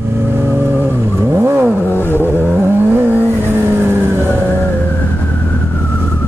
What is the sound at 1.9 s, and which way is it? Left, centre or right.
Vehicle, left.